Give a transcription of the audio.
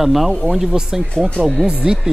Canal onde você encontra alguns itens.